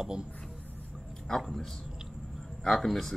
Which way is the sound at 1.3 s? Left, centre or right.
Centre.